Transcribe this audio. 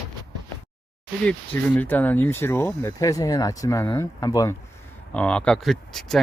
출입 지금 일단은 임시로 폐쇄해 놨지만은 한번 아까 그 직장.